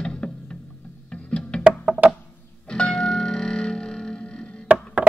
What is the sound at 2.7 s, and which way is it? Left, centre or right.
Music, centre.